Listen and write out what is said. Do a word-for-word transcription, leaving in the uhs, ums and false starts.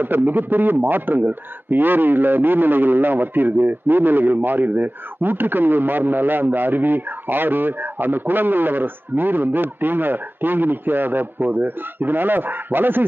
மிகப்பெரிய மாற்றங்கள், ஏரியில நீர்நிலைகள் எல்லாம் வத்திருது, நீர்நிலைகள் மாறிடுது, ஊற்றுக்கண்கள் மாறினால அந்த அருவி, ஆறு, அந்த குளங்கள்ல வர நீர் வந்து தேங்க தேங்கி நிற்காத போது இதனால வலசை.